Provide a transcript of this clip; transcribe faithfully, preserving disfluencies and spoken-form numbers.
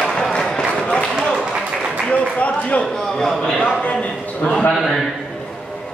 कुछ फर्द हैं।